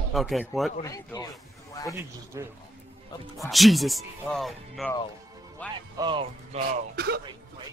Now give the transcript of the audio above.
Okay, what? What are you doing? What did you just do? Jesus. Oh no. What? Oh no.